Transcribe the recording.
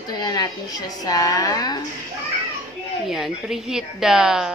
Ito na natin siya sa, yan, preheat the